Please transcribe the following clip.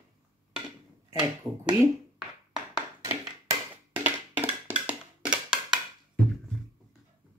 Ecco qui.